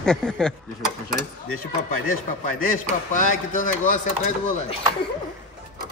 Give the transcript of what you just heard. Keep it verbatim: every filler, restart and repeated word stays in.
Deixa eu puxar isso. Deixa o papai, deixa o papai, deixa o papai, que teu negócio é atrás do volante.